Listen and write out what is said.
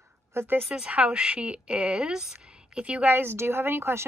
But this is how she is. If you guys do have any questions,